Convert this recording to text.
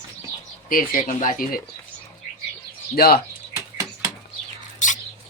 13 second બાકી છે. 10.